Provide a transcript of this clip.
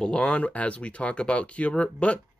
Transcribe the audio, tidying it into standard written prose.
On as we talk about Cubert, but